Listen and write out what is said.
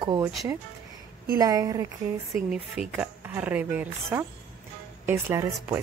Coche. Y la R, que significa reversa, es la respuesta.